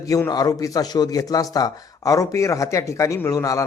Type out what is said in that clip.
घेऊन आरोपीचा शोध घेतला असता आरोपी राहत्या ठिकाणी मिळून आला.